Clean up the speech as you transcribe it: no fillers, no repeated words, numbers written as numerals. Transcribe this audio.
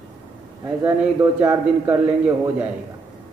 ऐसा नहीं 2-4 दिन कर लेंगे हो जाएगा।